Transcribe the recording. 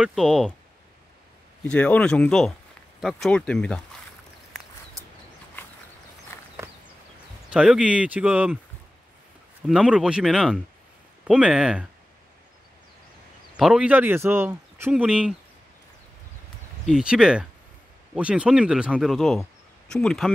또 이제 어느 정도 딱 좋을 때입니다. 자, 여기 지금 엄나무를 보시면은 봄에 바로 이 자리에서 충분히 이 집에 오신 손님들을 상대로도 충분히 판매.